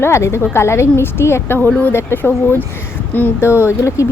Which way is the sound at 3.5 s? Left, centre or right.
Left.